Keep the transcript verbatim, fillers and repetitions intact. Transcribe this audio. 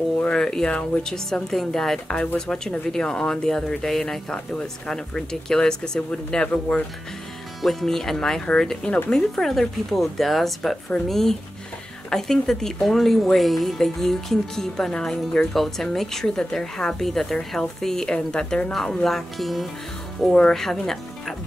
Or, you know, which is something that I was watching a video on the other day and I thought it was kind of ridiculous because it would never work with me and my herd. You know, maybe for other people it does, but for me, I think that the only way that you can keep an eye on your goats and make sure that they're happy, that they're healthy, and that they're not lacking or having a, a